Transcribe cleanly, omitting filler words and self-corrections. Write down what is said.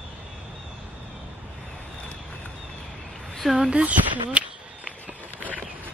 So these shoes.